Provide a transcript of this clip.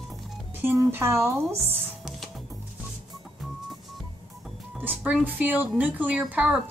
Pin Pals. The Springfield Nuclear Power